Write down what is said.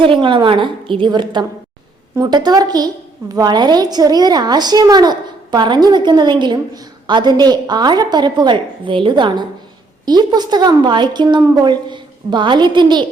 സാഹചര്യങ്ങളുമാണ് ഇതിവൃത്തം. മുട്ടത്ത് വർക്കി വളരെ ചെറിയൊരാശയമാണ് പറഞ്ഞു വെക്കുന്നതെങ്കിലും അതിന്റെ ആഴപ്പരപ്പുകൾ വലുതാണ്. ഈ പുസ്തകം വായിക്കുമ്പോൾ ബാല്യത്തിന്റെ